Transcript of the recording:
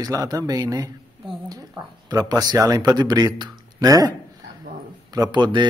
Lá também, né? Para passear lá em Padre Brito, né? Tá bom. Para poder.